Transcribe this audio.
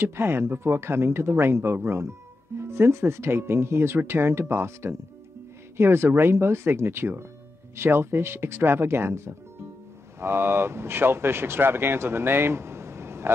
Japan before coming to the Rainbow Room. Since this taping, he has returned to Boston. Here is a rainbow signature, Shellfish Extravaganza. Shellfish Extravaganza, the name.